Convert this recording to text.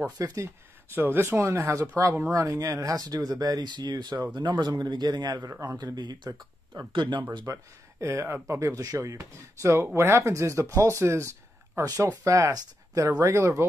450. So this one has a problem running, and it has to do with a bad ECU. So the numbers I'm going to be getting out of it aren't going to be good numbers, but I'll be able to show you. So what happens is the pulses are so fast that a regular